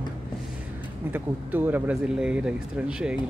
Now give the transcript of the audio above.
Muita cultura brasileira e estrangeira.